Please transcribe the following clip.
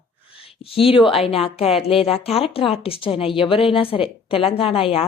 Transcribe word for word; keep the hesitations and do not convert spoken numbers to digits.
Hero అయినా లేదా character artist అయినా ఎవరైనా సరే తెలంగాణ యాస.